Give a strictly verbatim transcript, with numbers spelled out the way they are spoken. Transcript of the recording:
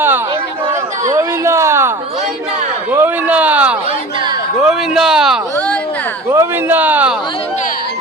Govinda Govinda Govinda Govinda.